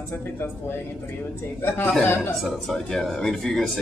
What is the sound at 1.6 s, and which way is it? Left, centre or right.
Speech, left.